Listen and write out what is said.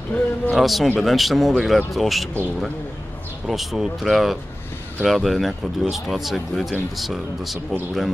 Аз съм убеден, че те могат да играят още по-добре. Просто трябва да е някаква друга ситуация, главите им да са по-добре.